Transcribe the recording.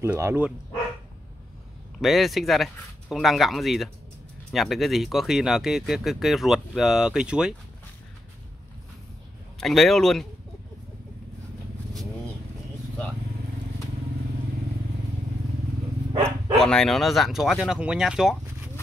Lửa luôn. Bế xích ra đây, không đang gặm cái gì rồi. Nhặt được cái gì, có khi là cái ruột cây chuối. Anh bế nó luôn. Bọn này nó dạn chó chứ nó không có nhát chó.